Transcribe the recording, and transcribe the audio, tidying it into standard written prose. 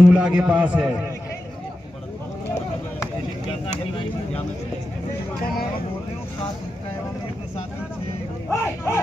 के पास है।